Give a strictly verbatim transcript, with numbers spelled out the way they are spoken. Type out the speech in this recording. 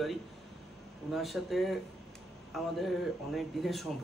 ওনার সাথে আমাদের অনেক দিনের সম্পর্ক।